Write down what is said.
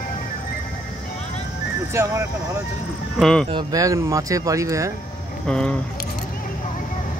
বলছি আমার একটা ভালো ব্যাগ মাছে পারিবে। হ্যাঁ।